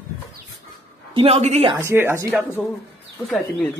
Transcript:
तिमी अघिदेखि हाँसिरहेको छौ, कसलाई तिमीले?